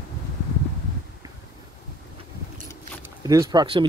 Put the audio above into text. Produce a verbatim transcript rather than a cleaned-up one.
It is proximity.